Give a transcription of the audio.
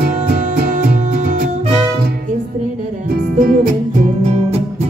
Estrenarás tu juventud.